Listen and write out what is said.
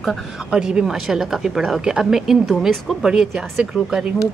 का, और ये भी माशाल्लाह काफ़ी बड़ा हो गया। अब मैं इन दो में इसको बड़ी एहतियात से ग्रो कर रही हूँ।